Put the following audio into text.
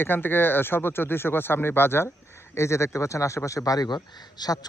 এখান থেকে সর্বোচ্চ 200 গজ সামনে বাজার। এই যে দেখতে পাচ্ছেন আশেপাশে বাড়িঘর।